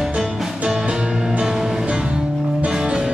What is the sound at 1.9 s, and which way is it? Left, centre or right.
Music, right.